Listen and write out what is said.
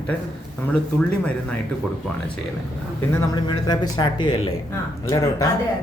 നമ്മൾ തുള്ളി മരുന്നായിട്ട് കൊടുക്കുകയാണ് ചെയ്യുന്നത്. പിന്നെ നമ്മൾ ഇമ്മ്യൂണോതെറാപ്പി സ്റ്റാർട്ട് ചെയ്യല്ലേ? അല്ലേ ഡോക്ടർ? അതെ.